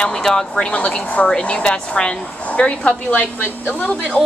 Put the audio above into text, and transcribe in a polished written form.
Family dog for anyone looking for a new best friend. Very puppy-like, but a little bit